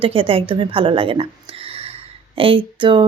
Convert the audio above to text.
খেতে একদমই ভালো লাগে না। এই তো।